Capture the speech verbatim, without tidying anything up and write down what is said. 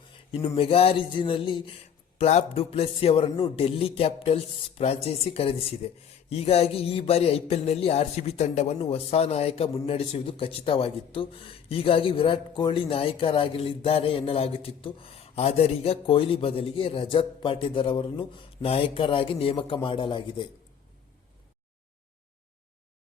ಇನ್ನು mega ಹರಾಜಿನಲ್ಲಿ Faf ಡುಪ್ಲೆಸ್ಸಿ ಅವರನ್ನು Delhi capitals franchise ಖರೀದಿಸಿದೆ. ಹೀಗಾಗಿ ಈ ಬಾರಿ ಐಪಿಎಲ್ನಲ್ಲಿ ಆರ್ಸಿಬಿ ತಂಡವನ್ನು ಹೊಸ ನಾಯಕ ಮುನ್ನಡೆಸುವುದು ಖಚಿತವಾಗಿತ್ತು. ಹೀಗಾಗಿ ವಿರಾಟ್ ಕೊಹ್ಲಿ ನಾಯಕರಾಗಲಿದ್ದಾರೆ ಎನ್ನಲಾಗುತ್ತಿತ್ತು. ಆದರೀಗ ಕೊಹ್ಲಿ ಬದಲಿಗೆ ರಜತ್ ಪಾಟೀದಾರ್ ಅವರನ್ನು ನಾಯಕರಾಗಿ ನೇಮಕ ಮಾಡಲಾಗಿದೆ.